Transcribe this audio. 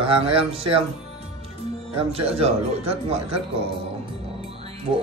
Hàng em xem, em sẽ dở nội thất ngoại thất của bộ.